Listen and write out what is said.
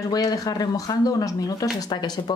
Los voy a dejar remojando unos minutos hasta que se pongan.